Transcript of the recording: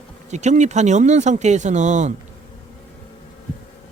격리판이 없는 상태에서는.